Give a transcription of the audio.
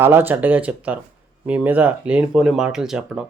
చాలా చెడ్డగా చెప్తారు. మీ మీద లేనిపోని మాటలు చెప్పడం.